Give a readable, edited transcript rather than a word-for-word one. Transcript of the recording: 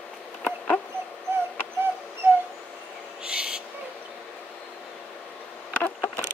Shh.